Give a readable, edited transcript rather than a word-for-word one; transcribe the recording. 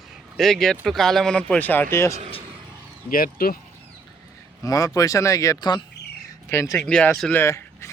এই গেটটো কালৈ মনত পৰিছে? RTS গেটটো মনত পৰিছে নাই? গেটখন ফেঞ্চিং দিয়া আছিলে।